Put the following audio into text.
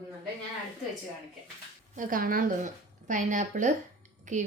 ഞാൻ അടുത്ത് വെച്ച് കാണിക്കാം. അത് കാണാൻ തോന്നും. പൈനാപ്പിള്.